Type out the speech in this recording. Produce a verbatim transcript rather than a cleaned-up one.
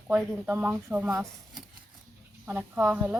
কয়দিন তো মাংস মাছ অনেক খাওয়া হলো।